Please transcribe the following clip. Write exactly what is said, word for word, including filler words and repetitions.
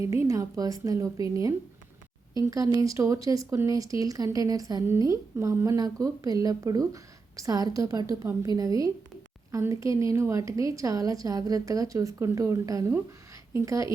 ఇది నా personal opinion. ఇంకా నేను స్టోర్ చేసుకునే స్టీల్ కంటైనర్స్ అన్నీ మా అమ్మ నాకు పెళ్ళప్పుడు సారితో పాటు పంపినవి. అందుకే నేను వాటిని చాలా జాగ్రత్తగా చూసుకుంటూ ఉంటాను. ఇంకా.